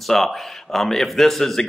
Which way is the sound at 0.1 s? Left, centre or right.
Centre.